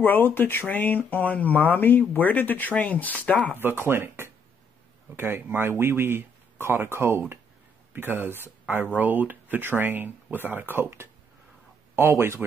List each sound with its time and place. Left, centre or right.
0.0 s speech: left
3.5 s speech: right